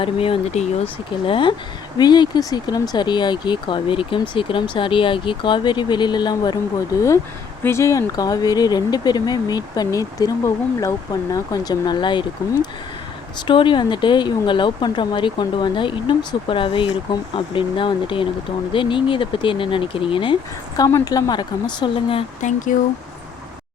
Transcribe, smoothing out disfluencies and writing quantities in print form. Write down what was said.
யாருமே வந்துட்டு யோசிக்கலை. விஜய்க்கு சீக்கிரம் சரியாகி காவேரிக்கும் சீக்கிரம் சரியாகி காவேரி வெளியிலலாம் வரும்போது விஜய் அண்ட் காவேரி ரெண்டு பேருமே மீட் பண்ணி திரும்பவும் லவ் பண்ணால் கொஞ்சம் நல்லா இருக்கும். ஸ்டோரி வந்துட்டு இவங்க லவ் பண்ணுற மாதிரி கொண்டு வந்தால் இன்னும் சூப்பராகவே இருக்கும் அப்படின்னு தான் வந்துட்டு எனக்கு தோணுது. நீங்கள் இதை பற்றி என்ன நினைக்கிறீங்கன்னு கமெண்ட்டில் மறக்காமல் சொல்லுங்கள். Thank you.